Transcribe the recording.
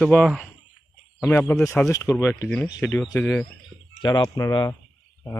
বা আমি আপনাদের সাজেস্ট করব একটি জিনিস, সেটি হচ্ছে যে যারা আপনারা